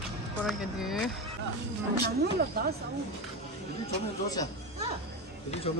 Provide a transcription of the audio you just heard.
སྐོར་ར་རྒྱག་དུས།